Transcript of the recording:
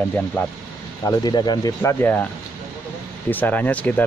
Gantian plat. Kalau tidak ganti plat ya kisarannya sekitar